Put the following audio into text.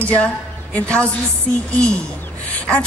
India in 1000 CE. And